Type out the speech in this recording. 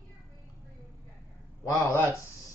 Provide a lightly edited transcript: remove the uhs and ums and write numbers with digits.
Wow, that's